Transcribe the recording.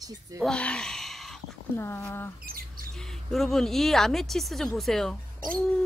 와, 그렇구나. 여러분, 이 아메치스 좀 보세요. 어우.